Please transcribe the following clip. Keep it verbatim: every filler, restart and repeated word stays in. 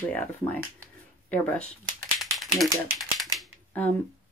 Out of my airbrush makeup. Um,